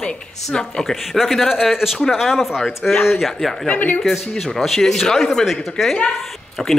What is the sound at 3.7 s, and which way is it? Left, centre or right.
Speech, left.